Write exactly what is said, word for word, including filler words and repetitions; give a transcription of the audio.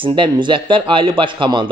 Müzəffər Ali Baş Komandan.